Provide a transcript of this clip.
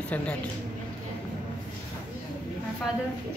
Standard. My father.